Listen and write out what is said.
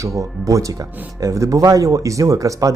Ботіка. Видобуває його, і з нього якраз падає.